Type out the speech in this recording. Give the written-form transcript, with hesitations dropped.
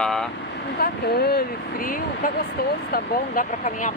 Não tá aquele frio, tá gostoso, tá bom, dá pra caminhar.